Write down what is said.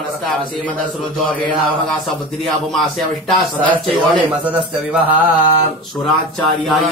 ಶ್ರೀಮದಸ್ರುಜೋ ವೇಣಾವಕಾಶ ಬುದ್ಧಿರ್ಯಾಪುಮಾಸ್ಯ ವಿಷ್ಟಾ ಸದಸ್ಯ ಯೋನಿ ಮಸದಸ್ಯ ವಿವಹ. ಸುರಾಚಾರ್ಯ.